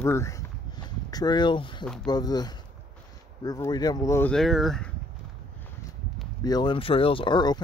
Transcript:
River trail above the river way down below there. BLM trails are open.